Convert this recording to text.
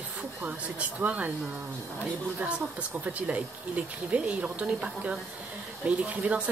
Fou, quoi. Cette histoire, elle est bouleversante parce qu'en fait, il écrivait et il retenait par cœur. Mais il écrivait dans sa